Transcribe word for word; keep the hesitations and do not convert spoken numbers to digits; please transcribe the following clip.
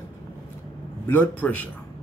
Blood pressure.